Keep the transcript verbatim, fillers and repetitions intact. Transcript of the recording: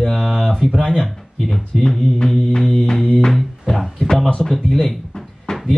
Ada vibranya gini. Ya, kita masuk ke delay.